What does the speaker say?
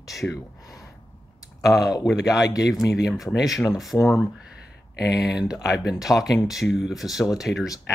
2, where the guy gave me the information on the form, and I've been talking to the facilitators.